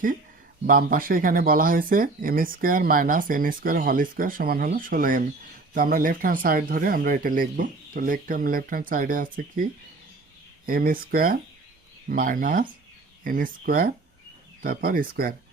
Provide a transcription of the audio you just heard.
বাম পাশে এখানে বলা হয়েছে m square minus n square whole square সমান হলো 16 এম। তো আমরা left hand side ধরে আমরা এটা লিখব। তো লেফট হ্যান্ড সাইডে আছে কি? M square minus n square, তারপর স্কোয়ার।